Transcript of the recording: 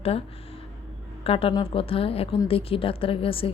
কাটানোর কথা। এখন দেখি ডাক্তারের কাছে।